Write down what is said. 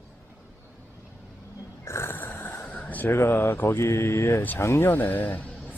제가 거기에 작년에